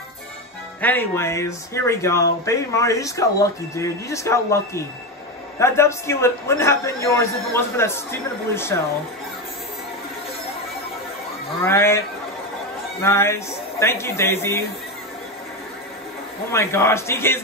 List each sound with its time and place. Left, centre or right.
0.7 s speech: centre
11.6 s speech: centre
13.0 s speech: centre
16.5 s speech: centre